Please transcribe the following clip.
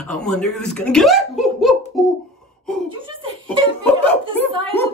I wonder who's gonna get it. You just hit me up the side of